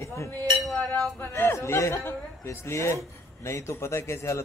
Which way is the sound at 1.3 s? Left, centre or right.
Left.